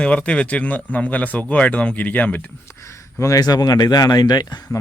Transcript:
നിവർത്തി വെച്ചിരുന്ന് നമുക്ക് നല്ല സുഖമായിട്ട് നമുക്ക് ഇരിക്കാൻ പറ്റും. അപ്പം ഗൈസ്, അപ്പം കണ്ടോ, ഇതാണ് അതിന്റെ.